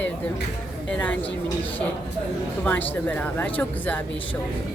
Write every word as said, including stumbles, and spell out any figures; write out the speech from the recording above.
Sevdim. Erenciğimin işi, Kıvanç'la beraber çok güzel bir iş oldu.